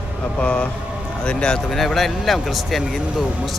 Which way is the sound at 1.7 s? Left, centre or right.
Centre.